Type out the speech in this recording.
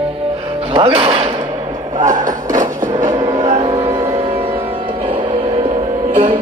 भाग।